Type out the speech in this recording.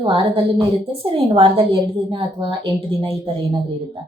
ವಾರದಲ್ಲೇ ಇರುತ್ತೆ ಸರ್? ಏನು ವಾರದಲ್ಲಿ 2 ದಿನ ಅಥವಾ 8 ದಿನ ಈ ಥರ ಏನಾದರೂ ಇರುತ್ತಾ?